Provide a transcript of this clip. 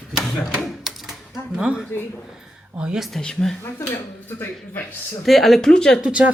No. O, jesteśmy. Jak to miał tutaj wejść? Ty, ale klucze tu trzeba.